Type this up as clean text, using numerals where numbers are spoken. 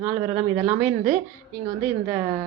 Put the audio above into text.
நாள் விரதம் இதெல்லாமே வந்து நீங்கள் வந்து இந்த.